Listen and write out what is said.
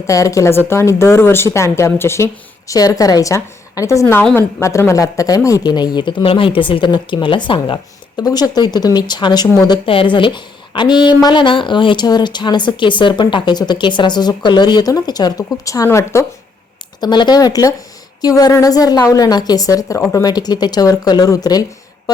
तयार केला जातो आणि दरवर्षी त्या आंटी आमच्याशी शेअर करायच्या आणि त्याचं नाव मात्र मला आत्ता काही माहिती नाही आहे, तर तुम्हाला माहिती असेल तर नक्की मला सांगा. तर बघू शकता इथं तुम्ही छान असे मोदक तयार झाले आणि मला ना ह्याच्यावर छान असं केसर पण टाकायचं होतं. केसराचा जो कलर येतो ना त्याच्यावर, तो खूप छान वाटतो. तर मला काय वाटलं की वरण जर लावलं ना केसर तर ऑटोमॅटिकली त्याच्यावर कलर उतरेल.